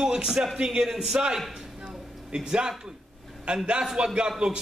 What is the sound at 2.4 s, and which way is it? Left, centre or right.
Speech, right.